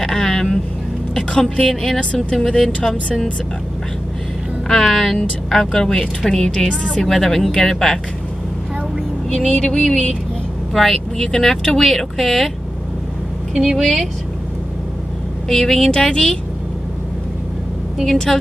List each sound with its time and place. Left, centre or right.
0.0 s vehicle: centre
1.1 s speech: left
4.6 s speech: centre
9.3 s speech: centre
10.7 s speech: centre
11.1 s speech: centre
13.6 s speech: centre
15.4 s speech: centre
18.1 s speech: centre